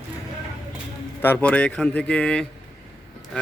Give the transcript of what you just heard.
তারপরে এখান থেকে।